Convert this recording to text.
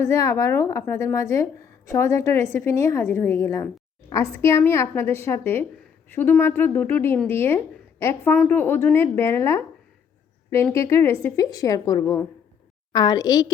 যে আবারও আপনাদের মাঝে সহজ একটা রেসিপি নিয়ে হাজির হয়ে গেলাম। আজকে আমি আপনাদের সাথে শুধুমাত্র দুটো ডিম দিয়ে 1 পাউন্ড ওজনের ভ্যানিলা প্লেন কেকের রেসিপি শেয়ার করব। আর এই